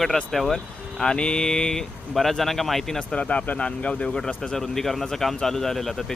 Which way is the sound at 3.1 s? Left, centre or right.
Left.